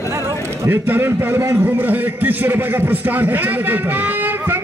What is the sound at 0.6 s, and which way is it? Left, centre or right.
A man's voice, right.